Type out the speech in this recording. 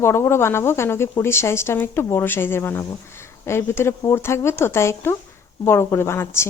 বড় বড় বানাবো, কেন কি পুরির সাইজটা আমি একটু বড় সাইজের বানাবো, এর ভিতরে পুর থাকবে তো, তাই একটু বড় করে বানাচ্ছি।